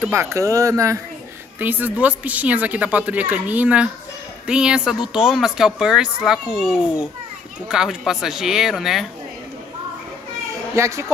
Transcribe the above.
Muito bacana. Tem essas duas pistinhas aqui da Patrulha Canina. Tem essa do Thomas, que é o Percy, lá com o carro de passageiro, né? E aqui